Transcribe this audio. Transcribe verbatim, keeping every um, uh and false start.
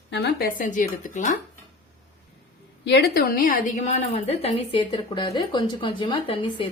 நம்ம பிசைஞ்சு எடுத்துக்கலாம். எடுத்த உடனே அதிகமாக நம்ம வந்து தண்ணி சேர்த்துடக்கூடாது. கொஞ்சம் கொஞ்சமா தண்ணி சேர்த்து.